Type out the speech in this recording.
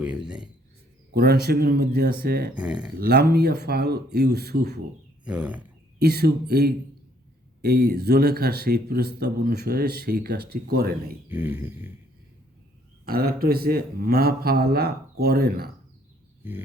কোরআন শরীফের মধ্যে আছে লাম ইয়াফাল ইউসুফ, ইউসুফ এই জোলেখার সেই প্রস্তাব অনুসারে সেই কাজটি করে নাই। আর একটা হচ্ছে মা ফালা করে না।